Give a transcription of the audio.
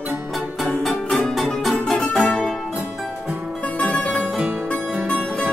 (no speech)